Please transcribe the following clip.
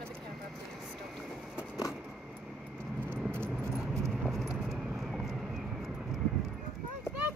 The camera, please. Don't do that.